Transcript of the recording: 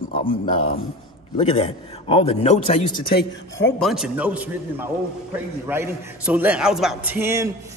Look at that. All the notes I used to take, whole bunch of notes written in my old crazy writing. So I was about 10.